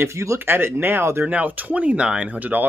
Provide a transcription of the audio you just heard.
If you look at it now, they're now $2,900.